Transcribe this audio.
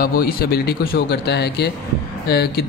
वो इस एबिलिटी को शो करता है कि।